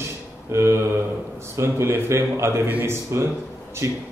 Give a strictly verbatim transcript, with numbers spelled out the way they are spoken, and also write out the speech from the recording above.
Sfântul Efrem a devenit sfânt, ci